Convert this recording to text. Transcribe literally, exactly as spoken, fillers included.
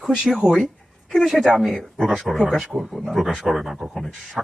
খুশি হই, কিন্তু সেটা আমি প্রকাশ করে না। প্রকাশ করব না। প্রকাশ করে না কখনোই।